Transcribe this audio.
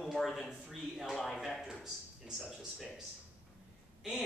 More than 3 Li vectors in such a space.